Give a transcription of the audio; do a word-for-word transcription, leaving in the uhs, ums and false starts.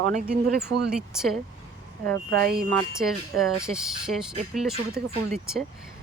অনেক দিন ধরে ফুল দিচ্ছে, প্রায় মার্চের শেষ শেষ এপ্রিলের শুরু থেকে ফুল দিচ্ছে।